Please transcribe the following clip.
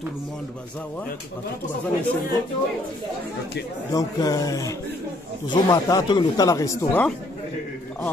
Tout le monde bazawa, bato baza na esengo. Donc tozomata, tokende otala restaurant.